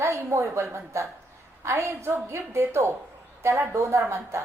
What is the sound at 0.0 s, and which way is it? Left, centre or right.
A woman's voice, right.